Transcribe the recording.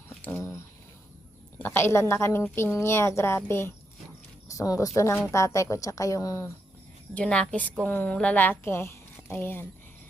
Nakailan na kaming pinya, grabe. Gustong gusto ng tatay ko tsaka yung junakis kong lalaki. Ayan.